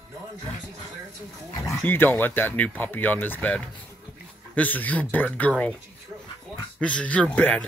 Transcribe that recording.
You don't let that new puppy on this bed. This is your bed, girl. This is your bed.